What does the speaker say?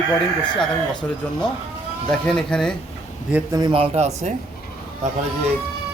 Reporting করছি আগামী বছরের জন্য। দেখেন এখানে ভিয়েতনামি মালটা আছে, তারপরে যে